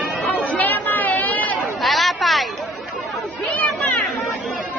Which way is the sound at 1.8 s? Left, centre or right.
Centre.